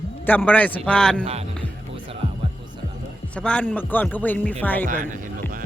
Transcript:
จำบ่ได้สะพาน โพสลา วัดโพสลา สะพานเมื่อก่อนก็บ่เห็นมีไฟ เห็นบ่ แบบ เห็นบ่พ